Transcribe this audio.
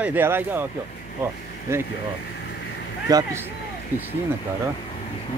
Ideia lá, aqui, ó. Ó, vem aqui, ó. Aqui é uma piscina, cara, ó. Piscina.